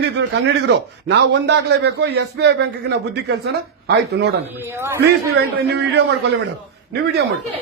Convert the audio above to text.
ಕನ್ನಡಿಗರು ನಾವು ಒಂದಾಗ್ಲೇಬೇಕು. SBI bank ನಾವು ಬುದ್ಧಿ ಕಲ್ಸೋಣ. ಆಯ್ತು, ನೋಡೋಣ. ಪ್ಲೀಸ್, ನೀವು ವಿಡಿಯೋ ಮಾಡ್ಕೊಳ್ಳಿ ಮೇಡಮ್, ನೀವು ವಿಡಿಯೋ ಮಾಡ್ಕೊಳ್ಳಿ.